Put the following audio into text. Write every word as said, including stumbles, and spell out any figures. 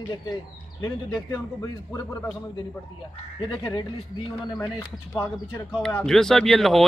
नहीं देखते, लेकिन जो देखते हैं उनको भाई पूरे पूरे पैसों में भी देनी पड़ती है। ये देखें, रेट लिस्ट दी उन्होंने, मैंने इसको छुपा के पीछे रखा हुआ है। जुवेद साहब, ये लाहौर।